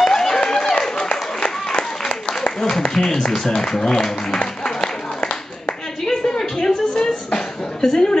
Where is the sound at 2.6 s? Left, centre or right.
Left.